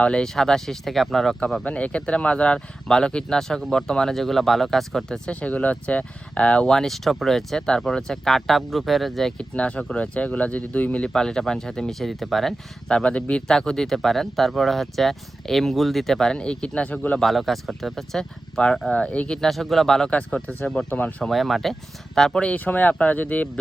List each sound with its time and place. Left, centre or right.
0.0 s speech: centre
1.6 s speech: left
5.3 s speech: left; by 9.3 s centre
9.4 s speech: centre
11.1 s speech: centre
17.2 s speech: centre; by 19.4 s left
19.4 s speech: centre
20.1 s speech: left
21.2 s speech: centre; by 23.5 s left